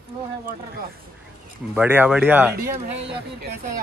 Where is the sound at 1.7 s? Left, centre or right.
Centre.